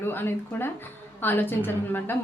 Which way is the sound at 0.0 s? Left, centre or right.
Left.